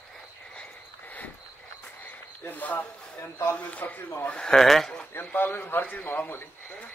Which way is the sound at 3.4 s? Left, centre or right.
Left.